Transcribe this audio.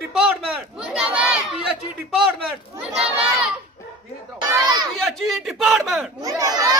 Department मुर्दाबाद। PHE department मुर्दाबाद। PHE department.